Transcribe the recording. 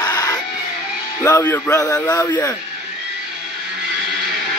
Love you, brother. Love you.